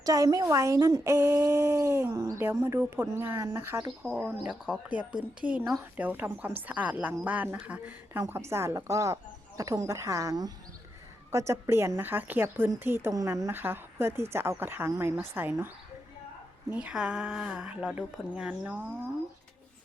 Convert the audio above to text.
ใจไม่ไหวนั่นเอง เดี๋ยวมาดูผลงานนะคะทุกคน เดี๋ยวขอเคลียร์พื้นที่เนาะ เดี๋ยวทำความสะอาดหลังบ้านนะคะทำความสะอาดแล้วก็กระทงกระถาง ก็จะเปลี่ยนนะคะ เคลียร์พื้นที่ตรงนั้นนะคะ เพื่อที่จะเอากระถางใหม่มาใส่เนาะ นี่ค่ะ เราดูผลงานเนาะ